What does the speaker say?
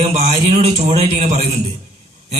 ഭാര്യനോട് ചൂടായിട്ട് ഇങ്ങനെ പറയുന്നുണ്ട്.